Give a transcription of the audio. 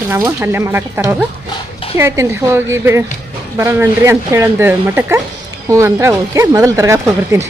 ನಾವು ಅಲ್ಲೇ ಮಾಡಕತ್ತಾರ ಅವರು. ಕೇಳ್ತೀನಿ ರೀ, ಹೋಗಿ ಬರೋಣನ್ರಿ ಅಂತ ಹೇಳಂದು ಮಠಕ್ಕೆ. ಹ್ಞೂ ಅಂದ್ರೆ ಓಕೆ, ಮೊದಲು ದರ್ಗಾಕ್ಕೆ ಹೋಗಿ ಬರ್ತೀನಿ.